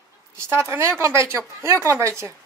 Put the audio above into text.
Er staat er een heel klein beetje op. Heel klein beetje.